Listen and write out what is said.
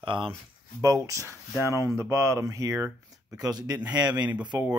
bolts down on the bottom here because it didn't have any before.